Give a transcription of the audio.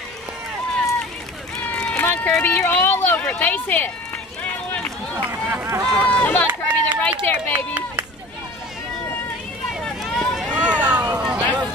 Come on, Kirby, you're all over it. Base hit. Come on, Kirby, they're right there, baby.